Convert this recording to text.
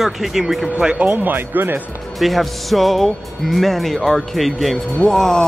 Arcade game we can play. Oh my goodness. They have so many arcade games. Whoa.